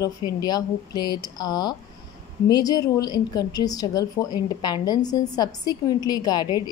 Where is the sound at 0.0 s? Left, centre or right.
Centre.